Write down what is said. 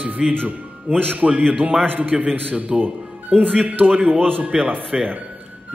Vídeo um escolhido, um mais do que vencedor, um vitorioso pela fé.